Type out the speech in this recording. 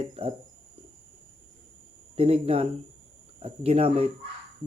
At tinignan at ginamit.